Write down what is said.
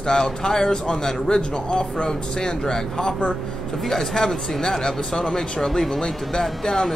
Style tires on that original off-road sand drag hopper. So if you guys haven't seen that episode, I'll make sure I leave a link to that down